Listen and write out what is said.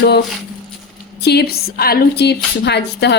Chips, আলু chips ভাজতে হবে।